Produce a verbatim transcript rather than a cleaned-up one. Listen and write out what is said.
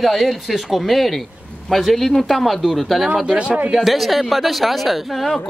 Ele pra vocês comerem, mas ele não tá maduro, tá? Ele amadurece só pro dia Deixa aí, pode deixar, Sérgio. Não.